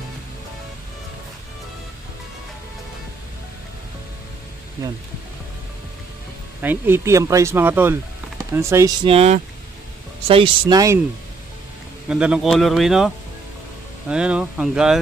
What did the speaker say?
Yan. 980 ang price mga tol. Ang size niya, size 9. Ganda ng colorway, no? Ayan oh, hanggang.